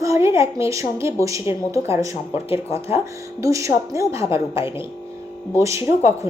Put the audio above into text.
ঘরের এক মেয়ের সঙ্গে বশিরের মতো কারো সম্পর্কের কথা দুঃস্বপ্নেও ভাবার উপায় নেই। বশিরও কখনো।